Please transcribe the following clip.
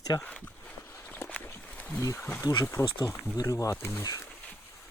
Їх дуже просто виривати, ніж.